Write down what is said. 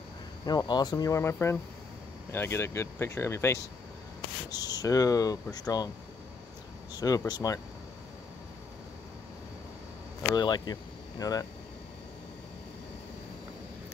You know how awesome you are, my friend? May I get a good picture of your face? You're super strong. Super smart. I really like you. You know that?